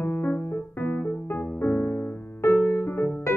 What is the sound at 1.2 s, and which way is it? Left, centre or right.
Music, left.